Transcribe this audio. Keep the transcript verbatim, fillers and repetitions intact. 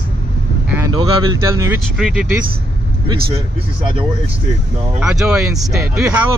And Oga will tell me which street it is. This is, uh, this is Ajao Estate now. Ajao Estate. Yeah, Do you have a